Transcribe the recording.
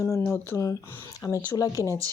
নতুন আমি চুলা কিনেছি।